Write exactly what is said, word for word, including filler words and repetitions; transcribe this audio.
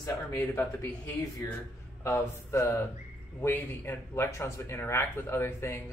That were made about the behavior of the way the electrons would interact with other things.